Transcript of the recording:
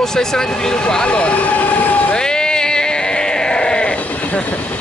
Possa essere anche finito qua, allora.